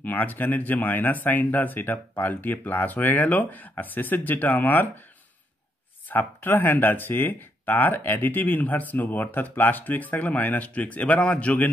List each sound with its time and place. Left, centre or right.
0.0 s speech: left
6.0 s speech: left